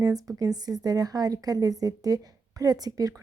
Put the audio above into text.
Bugün sizlere harika, lezzetli, pratik bir